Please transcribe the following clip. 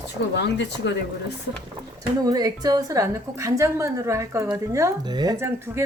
대추가 왕대추가 돼버렸어. 저는 오늘 액젓을 안 넣고 간장만으로 할 거거든요. 네. 간장 2개.